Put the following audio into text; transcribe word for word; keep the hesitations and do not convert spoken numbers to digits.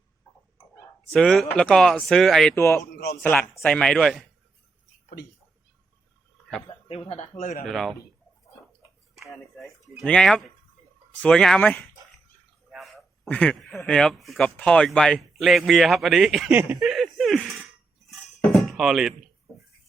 ซื้อแล้วก็ซื้อไอตัวสลักใส่ไม้ด้วย พอดี ครับ เดี๋ยวถ้าดักเลยนะ เดี๋ยวเรา ยังไงครับ สวยงามไหม นี่ครับกับท่ออีกใบเลขเบียร์ครับอันนี้ ท่อลีด